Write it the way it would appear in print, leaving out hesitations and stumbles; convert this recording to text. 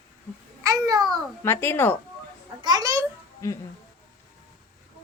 Ano? Matino. Magaling? Mm.